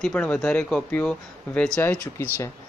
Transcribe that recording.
પણ વધારે કોપીઓ વેચાઈ ચૂકી છે.